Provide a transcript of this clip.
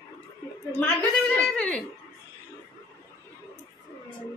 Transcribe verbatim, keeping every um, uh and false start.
ମାଡ଼ ଦେବି।